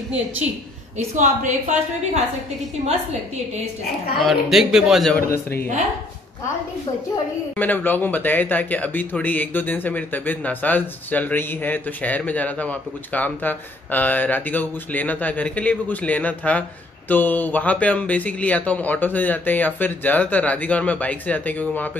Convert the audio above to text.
कितनी अच्छी, इसको आप ब्रेकफास्ट में भी खा सकते हैं, कितनी मस्त लगती है टेस्ट इसका। और दिख भी बहुत ज़बरदस्त रही है। मैंने व्लॉग में बताया था कि अभी थोड़ी एक दो दिन से मेरी तबीयत नासाज चल रही है, तो शहर में जाना था, वहाँ पे कुछ काम था, राधिका को कुछ लेना था, घर के लिए भी कुछ लेना था। तो वहाँ पे हम बेसिकली या तो हम ऑटो से जाते हैं या फिर ज़्यादातर राधिका और मैं बाइक से जाते हैं, क्योंकि वहाँ पे।